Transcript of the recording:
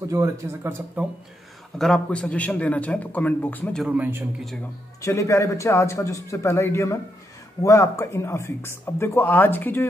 जो और अच्छे से कर सकता हूँ। अगर आप कोई सजेशन देना चाहें तो कमेंट बॉक्स में जरूर मेंशन कीजिएगा। चलिए प्यारे बच्चे, आज का जो सबसे पहला इडियम है वो है आपका इन अ फिक्स। अब देखो आज की जो